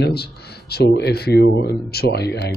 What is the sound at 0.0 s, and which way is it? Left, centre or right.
Speech, left.